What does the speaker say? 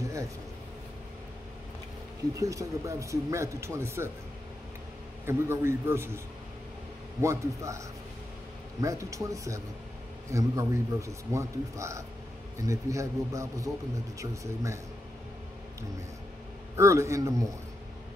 Asked me, can you please turn your Bibles to Matthew 27? And we're going to read verses 1 through 5. Matthew 27, and we're going to read verses 1 through 5. And if you have your Bibles open, let the church say amen. Amen. Early in the morning.